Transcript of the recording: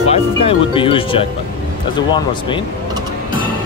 Five of kind would be huge jackpot. That's the one more spin.